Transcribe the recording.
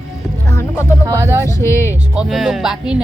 এখন কত লোক? খাওয়া দাওয়া শেষ, কত লোক বাকি।